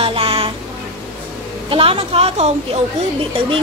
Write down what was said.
Là cái đó nó khó khôn, chị Ù cứ tự biên.